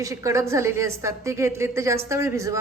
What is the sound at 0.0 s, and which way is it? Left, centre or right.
A woman's voice, centre.